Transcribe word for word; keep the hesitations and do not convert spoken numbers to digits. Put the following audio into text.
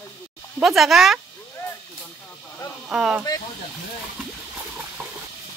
Bo jaga? Oh.